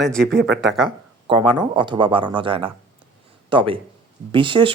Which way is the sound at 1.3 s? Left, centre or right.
Centre.